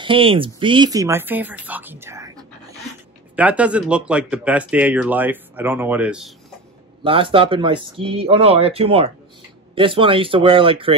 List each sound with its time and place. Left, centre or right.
0.0 s speech: centre
7.0 s speech: centre